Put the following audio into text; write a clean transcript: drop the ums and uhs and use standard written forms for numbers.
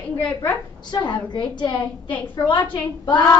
In Great Brook. So have a great day. Thanks for watching. Bye.